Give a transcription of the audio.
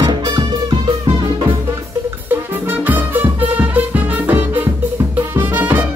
(no speech)